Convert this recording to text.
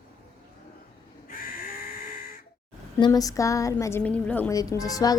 नमस्कार, माझ्या मिनी ब्लॉगमध्ये तुमचं स्वागत.